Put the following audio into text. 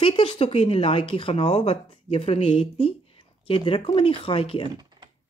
Vetter stokkie in die laaitjie gaan haal wat juffrou nie het nie. Jy druk hom in die gaatjie in.